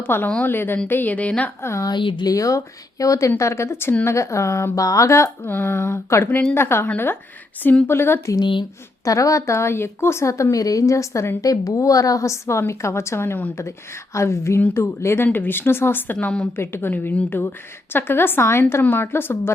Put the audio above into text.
పొలమో లేదంటే ఏదైనా ఇడ్లీయో ఏవో తింటారు కదా, చిన్నగా బాగా కడుపు నిండా కాకుండా సింపుల్గా తిని తర్వాత ఎక్కువ శాతం మీరు ఏం చేస్తారంటే భూవరాహస్వామి కవచం అని ఉంటుంది, అవి వింటూ లేదంటే విష్ణు సహస్రనామం పెట్టుకొని వింటూ చక్కగా సాయంత్రం మాటలో శుభ్రంగా.